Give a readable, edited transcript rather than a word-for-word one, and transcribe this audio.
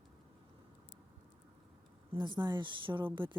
Не знаєш, що робити.